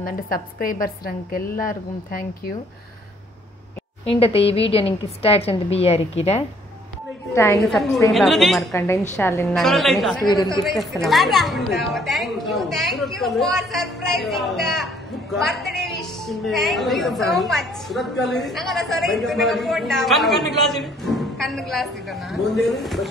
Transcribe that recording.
ನಂಡ subscribers rank ಎಲ್ಲರಿಗೂ thank you. ಇಂಡತೆ ಈ video ನಿಂಗೆ ಇಷ್ಟ ಆಯ್ತು ಬಿಯಾರಿಕಿರೆ ಇಷ್ಟ ಆಯ್ತು ಸಬ್ಸ್ಕ್ರೈಬ್ ಹಾಕು ಮರ್ಕಂಡ. ಇನ್ಶಾಲ್ಲ ನಾನು next video ಕಿಟ್ಟಸಲಾ. Thank you, thank you for surprising the birthday wish. Thank you so much. ನಂಗರ ಸೊರೆ ಇತ್ತು ನಂಗೆ ಫೋನ್. ಕಣ್ಣು ಗ್ಲಾಸ್. ಕಣ್ಣು ಗ್ಲಾಸ್ ಇಟ್ಟನ.